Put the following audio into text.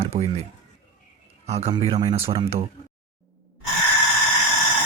మారిపోయింది. ఆ గంభీరమైన స్వరంతో.